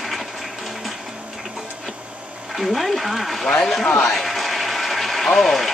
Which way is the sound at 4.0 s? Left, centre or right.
Centre.